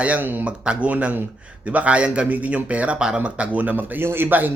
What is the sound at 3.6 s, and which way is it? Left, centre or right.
Speech, right.